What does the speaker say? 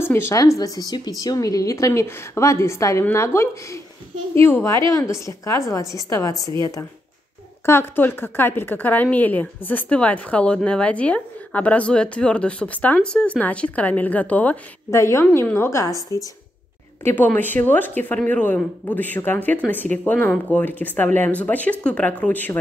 Смешаем с 25 мл воды, ставим на огонь и увариваем до слегка золотистого цвета. Как только капелька карамели застывает в холодной воде, образуя твердую субстанцию, значит, карамель готова. Даем немного остыть. При помощи ложки формируем будущую конфету на силиконовом коврике. Вставляем зубочистку и прокручиваем.